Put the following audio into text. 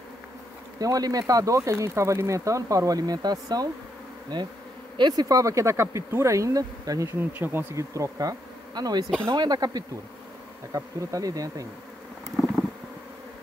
Tem um alimentador que a gente estava alimentando, parou a alimentação, né? Esse favo aqui é da Captura ainda, que a gente não tinha conseguido trocar. Ah não, esse aqui não é da Captura. A Captura tá ali dentro ainda.